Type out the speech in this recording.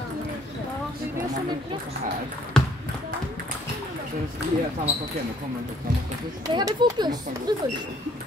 Ja, det är det som är Så här. Så vi gör samma sak igen, då kommer inte. Man måste först. Jag hade fokus. Du först.